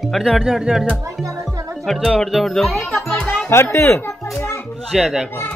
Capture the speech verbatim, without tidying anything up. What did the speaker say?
हट जा हट जा हट जा हट जा हट जाओ हट जाओ हट जाओ हट। ये देखो।